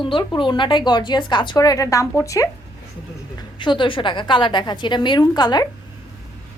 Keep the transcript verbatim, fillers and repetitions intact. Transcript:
সুন্দর, পুরো ওড়নাটাই গর্জিয়াস কাজ করা। এটার দাম পড়ছে সতেরোশো টাকা। কালার দেখাচ্ছি, এটা মেরুন কালার।